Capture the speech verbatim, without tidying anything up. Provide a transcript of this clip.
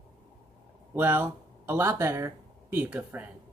Well, a lot better. Be a good friend.